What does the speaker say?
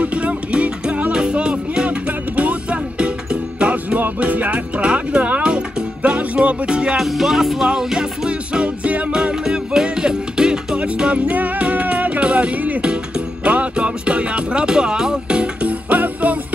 Утром и голосов нет, как будто. Должно быть, я их прогнал, должно быть, я их послал. Я слышал, демоны выли и точно мне говорили о том, что я пропал, о том, что